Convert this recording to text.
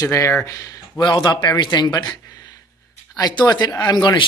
To there, weld up everything, but I thought that I'm going to